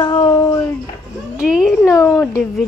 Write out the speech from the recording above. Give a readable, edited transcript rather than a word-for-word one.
So, do you know the